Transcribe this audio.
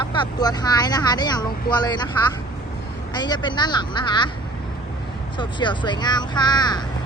รับกับตัวท้ายนะคะ ได้อย่างลงตัวเลยนะคะ อันนี้จะเป็นด้านหลังนะคะ โฉบเฉี่ยวสวยงามค่ะ